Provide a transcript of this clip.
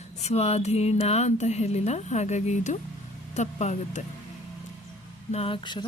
ಸ್ವಾಧೀನ ಅಂತ ಹೇಳಿಲ್ಲ, ಹಾಗಾಗಿ ಇದು ತಪ್ಪಾಗುತ್ತೆ. ನಾ ಅಕ್ಷರ.